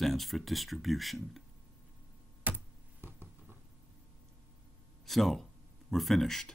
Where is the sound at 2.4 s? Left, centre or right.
Right.